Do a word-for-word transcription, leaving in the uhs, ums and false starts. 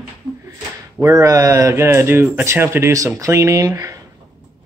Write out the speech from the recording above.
We're uh, gonna do attempt to do some cleaning.